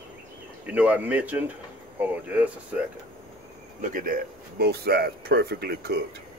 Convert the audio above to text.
You know, I mentioned, hold on just a second. Look at that. Both sides perfectly cooked.